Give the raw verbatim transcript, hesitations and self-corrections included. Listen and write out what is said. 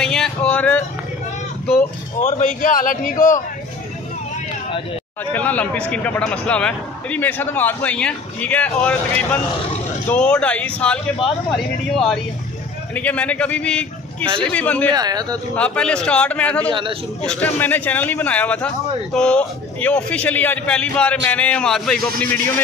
नहीं है। और दो और भाई क्या हाल है, ठीक हो? आजकल ना लंपी स्किन का बड़ा मसला हुआ है। मेरी मेरे साथ हमाद भाई हैं, ठीक है, और तकरीबन दो ढाई साल के बाद हमारी वीडियो आ रही है, यानी कि मैंने कभी भी किसी भी बंदे आया था तो हाँ पहले स्टार्ट में आया था तो उस टाइम मैंने चैनल नहीं बनाया हुआ था, तो ये ऑफिशियली आज पहली बार मैंने हमाद भाई को अपनी वीडियो में।